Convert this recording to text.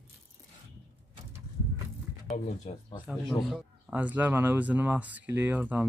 Shablonchasi pastda. Azizlar, mana o'zini maxsus клей yordamida.